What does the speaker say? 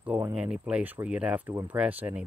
going any place where you'd have to impress anybody.